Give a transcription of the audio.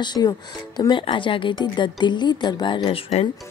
तो मैं आज आ गई थी the Delhi Darbar restaurant.